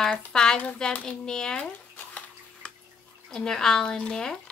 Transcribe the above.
Are 5 of them in there, and they're all in there.